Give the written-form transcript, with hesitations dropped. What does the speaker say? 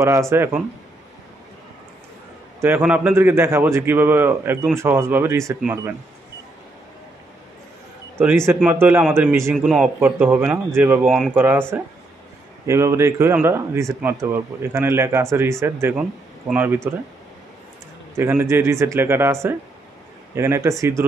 করা আছে এখন। তো এখন আপনাদেরকে দেখাবো যে কীভাবে একদম সহজভাবে রিসেট মারবেন। তো রিসেট মারতে হলে আমাদের মেশিন কোনো অফ করতে হবে না, যেভাবে অন করা আছে এভাবে রেখেই আমরা রিসেট মারতে পারবো। এখানে লেখা আছে রিসেট, দেখুন কোনার ভিতরে। তো এখানে যে রিসেট লেখাটা আছে এখানে একটা ছিদ্র।